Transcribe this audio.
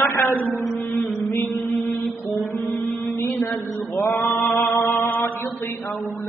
أحد منكم من الغائط أو.